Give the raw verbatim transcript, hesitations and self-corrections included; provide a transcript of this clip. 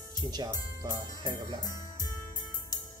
Xin chào và hẹn gặp lại.